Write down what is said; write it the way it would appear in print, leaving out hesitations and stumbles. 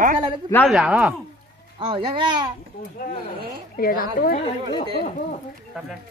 Nab zam los.